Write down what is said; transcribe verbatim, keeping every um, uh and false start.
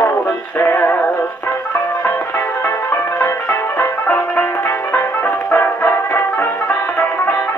Golden stairs.